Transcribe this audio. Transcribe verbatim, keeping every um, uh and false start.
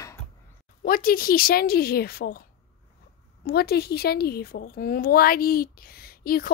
What did he send you here for? What did he send you here for? Why do you, you call?